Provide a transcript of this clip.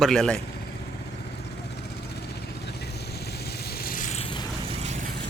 भरलेला आहे.